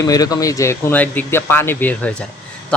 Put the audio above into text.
এরকমই যে কোনো এক দিক দিয়ে পানি বের হয়ে যায়। তো।